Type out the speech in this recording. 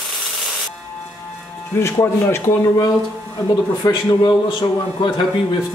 This is quite a nice corner weld. I'm not a professional welder, so I'm quite happy with